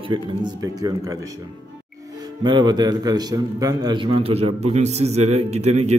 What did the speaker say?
Takip etmenizi bekliyorum kardeşlerim. Merhaba değerli kardeşlerim, ben Ercüment Hoca. Bugün sizlere gideni geri